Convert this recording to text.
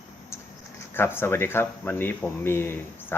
ครับสวัสดีครับวันนี้ผมมีส